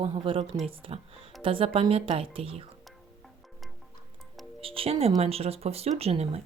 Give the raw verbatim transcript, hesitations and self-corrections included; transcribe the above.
Виробництва та запам'ятайте їх. Ще не менш розповсюдженими.